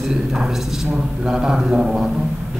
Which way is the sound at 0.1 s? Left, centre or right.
Centre.